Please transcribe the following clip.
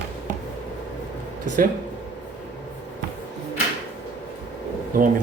됐어요? 넘어갑니다.